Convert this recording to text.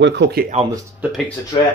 We'll cook it on the pizza tray.